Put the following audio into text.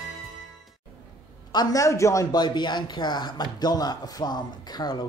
I'm now joined by Bianca McDonagh from Carlow.